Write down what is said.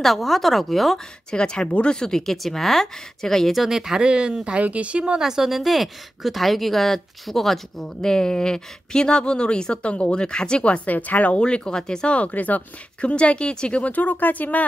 다고 하더라고요. 제가 잘 모를 수도 있겠지만 제가 예전에 다른 다육이 심어놨었는데 그 다육이가 죽어가지고 네, 빈 화분으로 있었던 거 오늘 가지고 왔어요. 잘 어울릴 것 같아서. 그래서 금자기 지금은 초록하지만.